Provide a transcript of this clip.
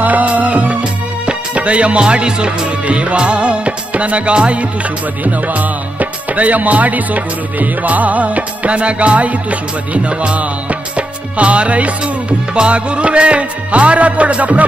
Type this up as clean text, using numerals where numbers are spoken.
ದಯಮಾಡಿಸು ಗುರುದೇವಾ ನನಗಾಯಿತು ಶುಭ ದಿನವಾ, ದಯಮಾಡಿಸು ಗುರುದೇವಾ ನನಗಾಯಿತು ಶುಭ ದಿನವಾ. ಹಾರೈಸು ಬಾಗುರುವೇ ಹಾರ ಕೊಡದ.